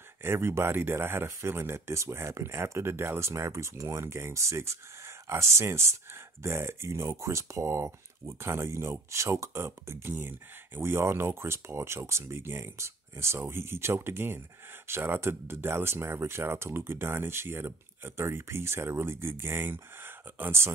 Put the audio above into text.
Everybody that I had a feeling that this would happen. After the Dallas Mavericks won Game 6, I sensed that, you know, Chris Paul would kind of, you know, choke up again. And we all know Chris Paul chokes in big games. And so he choked again. Shout out to the Dallas Mavericks. Shout out to Luka Doncic. He had a 30-piece, had a really good game. Unsung.